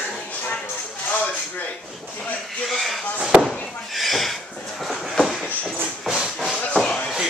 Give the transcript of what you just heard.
Oh, that'd be great. Can you give us a copy? That's fine.